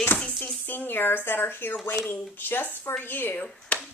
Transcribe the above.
JCC seniors that are here waiting just for you.